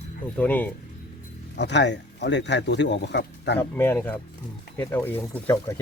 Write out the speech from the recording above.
ตัวนี้ เอาท้ายเอาเลขท้ายตัวที่ออกบ่ครับตั้ง ครับแม่นครับเฮ็ดเอาเองผู้เจ้าก็